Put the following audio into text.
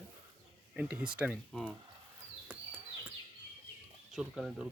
Antihistamine. চুলকানি দূর।